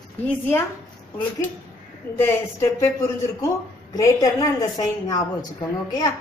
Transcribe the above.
ஈஸியாக உங்களுக்கு இந்த ஸ்டெப்பே புரிஞ்சிருக்கும். கிரேட்டர்னா இந்த சைன் ஞாபகம் வச்சுக்கோங்க. ஓகேயா?